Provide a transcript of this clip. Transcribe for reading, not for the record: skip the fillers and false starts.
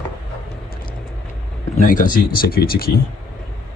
Now you can see security key.